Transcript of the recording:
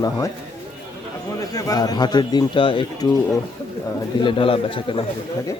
হয়। আর হাটের দিনটা একটু ঢিলে ঢালা বেচা কেনা হয়ে থাকে।